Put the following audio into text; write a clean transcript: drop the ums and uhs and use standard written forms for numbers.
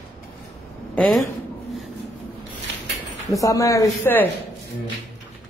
Eh? Mr. Mary seh,